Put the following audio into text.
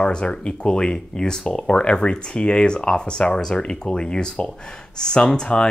Hours are equally useful, or every TA's office hours are equally useful. Sometimes